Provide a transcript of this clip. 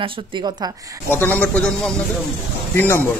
সত্যি কথা। কত নম্বর প্রজন্ম আপনাদের? 3 নম্বর।